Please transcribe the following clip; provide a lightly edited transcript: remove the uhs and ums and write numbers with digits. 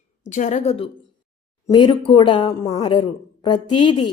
జరగదు. మీరు కూడా మారరు. ప్రతీది.